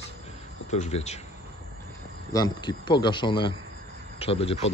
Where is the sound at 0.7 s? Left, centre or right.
Left.